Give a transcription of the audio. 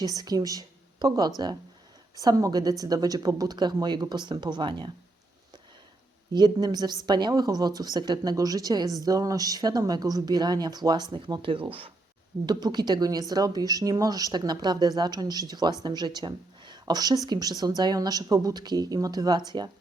Się z kimś pogodzę. Sam mogę decydować o pobudkach mojego postępowania. Jednym ze wspaniałych owoców sekretnego życia jest zdolność świadomego wybierania własnych motywów. Dopóki tego nie zrobisz, nie możesz tak naprawdę zacząć żyć własnym życiem. O wszystkim przesądzają nasze pobudki i motywacja.